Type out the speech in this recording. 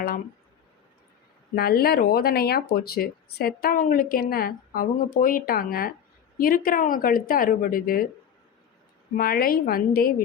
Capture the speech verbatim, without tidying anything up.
நல்ல ரோதனையா போச்சு. செத்தவங்களுக்கென்ன, அவங்க போயிட்டாங்க. இருக்கிறவங்க கழுத்து அறுபடுது. மழை வந்தே.